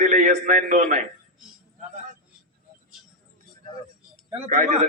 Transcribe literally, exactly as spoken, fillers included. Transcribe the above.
दिले येस नाही, नो नाही. काय तिथं?